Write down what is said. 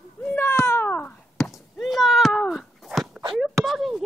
No! No! Are you fucking